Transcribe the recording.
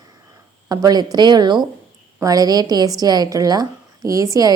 അപ്പോൾ ഇത്രയേ ഉള്ളൂ, വളരെ ടേസ്റ്റി ആയിട്ടുള്ള ഈസി.